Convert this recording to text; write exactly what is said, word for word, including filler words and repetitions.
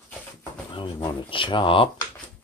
Now we want to chop.